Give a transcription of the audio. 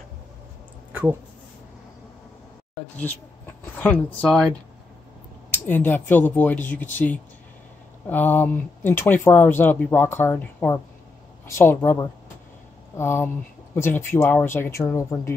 Cool. Just put on the side and fill the void, as you can see. In 24 hours, that'll be rock hard or solid rubber. Within a few hours, I can turn it over and do